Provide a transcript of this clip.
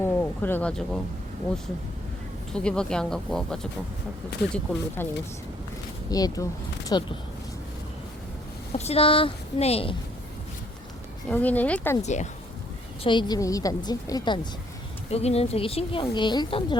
그래가지고 옷을 두 개밖에 안 갖고 와가지고 이렇게 그지꼴로 다니고 있어요. 얘도 저도. 갑시다. 네. 여기는 1단지예요. 저희 집은 2단지, 1단지. 여기는 되게 신기한 게 1단지랑.